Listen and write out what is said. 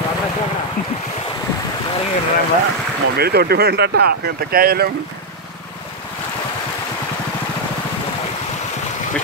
Mobile തൊട്ട് വേണ്ടട്ടാ, എന്തൊക്കെയായാലും.